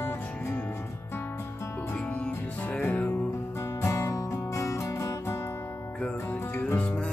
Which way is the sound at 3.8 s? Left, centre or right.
Left.